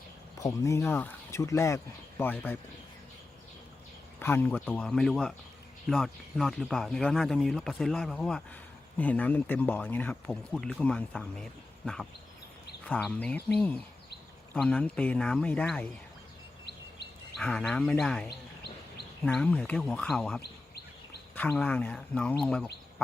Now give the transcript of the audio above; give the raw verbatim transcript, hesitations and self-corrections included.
ผมนี่ก็ชุดแรกปล่อยไป พันกว่าตัวไม่รู้ว่ารอดรอดหรือเปล่านี่ก็น่าจะมีเปอร์เซ็นต์รอดเพราะว่า นี่เห็นน้ำเต็มเต็มบ่ออย่างเงี้ยนะครับ ผมขุดลึกประมาณสามเมตรนะครับ สามเมตรนี่ ตอนนั้นเปน้ำไม่ได้ หาน้ำไม่ได้ น้ำเหลือแค่หัวเข่าครับ ข้างล่างเนี่ย น้องลงไปบอก